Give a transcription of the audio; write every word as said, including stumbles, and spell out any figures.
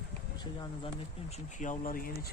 Uçacağını zannetmiyorum çünkü yavruları yeni.